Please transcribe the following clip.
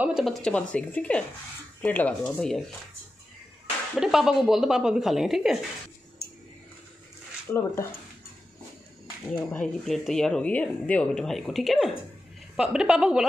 मैं चपाती चपाती सेक, ठीक है। प्लेट लगा दो आप भैया की। बेटे पापा को बोल दो, पापा भी खा लेंगे, ठीक है। लो बेटा, ये भाई की प्लेट तैयार हो गई है, दो बेटे भाई को, ठीक है ना। बेटे पापा को बोला।